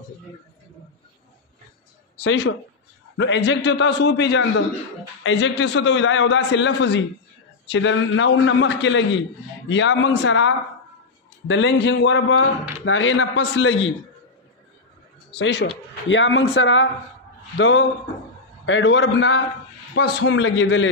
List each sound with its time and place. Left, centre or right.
2.1 s a man's voice: left
15.3 s a man's voice: left